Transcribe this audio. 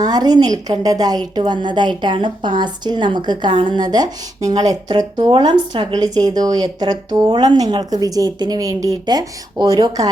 മാറി നിൽക്കേണ്ടതായിട്ട് വന്നതായിട്ടാണ് പാസ്റ്റിൽ നമുക്ക് കാണുന്നത്. നിങ്ങൾ എത്രത്തോളം സ്ട്രഗിൾ ചെയ്തോ, എത്രത്തോളം നിങ്ങൾക്ക് വിജയത്തിന് വേണ്ടിയിട്ട് ഓരോ